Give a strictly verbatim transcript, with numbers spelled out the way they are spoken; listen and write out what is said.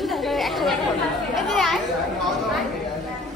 তারপরে একসাথে।